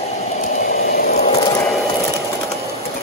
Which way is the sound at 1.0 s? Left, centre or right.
Left.